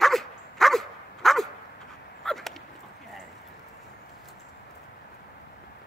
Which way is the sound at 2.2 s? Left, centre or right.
Centre.